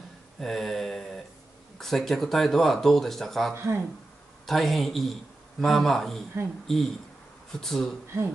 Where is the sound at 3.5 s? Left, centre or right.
Right.